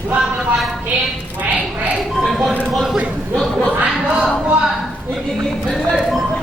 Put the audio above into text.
เมืองจังหวัดเขตแขวงแขวง เป็นคนเป็นคนยกหัว อำเภอ ว่าอีกอีกอีกไปเรื่อย